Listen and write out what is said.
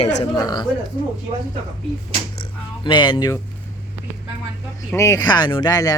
จะมา เมื่อน่ะสู้หนูคิดว่าสู้เจ้ากับปี แมนอยู่ ปิดบางวันก็ปิด นี่ค่ะหนูได้แล้ว